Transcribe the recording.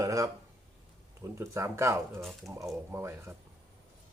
นะครับ 0.39ผมเอาออกมาไว้นะครับ